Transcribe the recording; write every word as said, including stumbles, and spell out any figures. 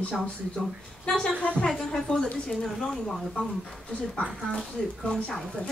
消失中。那像 Hackpad 跟 Hackfolder 这些呢，Ronin 网有帮我们，就是把它是 clone 下一份。